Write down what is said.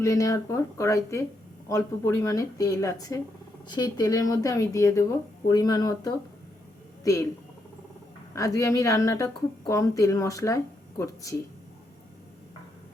তুলে নেওয়ার পর কড়াইতে অল্প পরিমাণে তেল আছে, সেই তেলের মধ্যে আমি দিয়ে দেব পরিমাণ মতো তেল। আজকে আমি রান্নাটা খুব কম তেল মশলায় করছি।